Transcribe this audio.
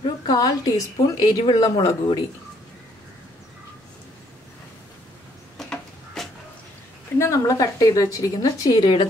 ഒരു 1/4 ടീസ്പൂൺ എരിവുള്ള മുളക് പൊടി, പിന്നെ നമ്മൾ കട്ട് ചെയ്ത് വെച്ചിരിക്കുന്ന ചീരയുടെ